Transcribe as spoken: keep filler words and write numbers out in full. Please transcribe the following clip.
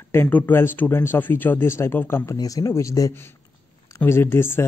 ten to twelve students of each of these type of companies, you know, which they visit this uh,